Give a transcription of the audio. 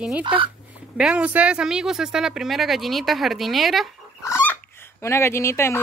Gallinita. Vean ustedes, amigos, esta es la primera gallinita jardinera. Una gallinita de muy